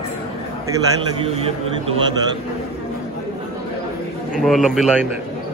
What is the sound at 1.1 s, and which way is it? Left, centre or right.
Speech, centre.